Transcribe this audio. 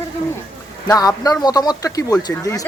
না, আপনার মতামতটা কি বলছেন যে?